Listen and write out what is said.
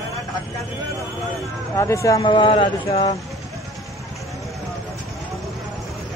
Radheshyam Baba Radheshyam.